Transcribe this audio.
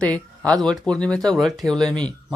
ते आज वटपौर्णिमेचं व्रत ठेवलंय मी.